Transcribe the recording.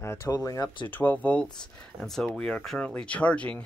totaling up to 12 volts, and so we are currently charging.